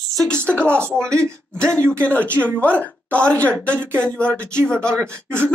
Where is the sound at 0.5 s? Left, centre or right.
Right.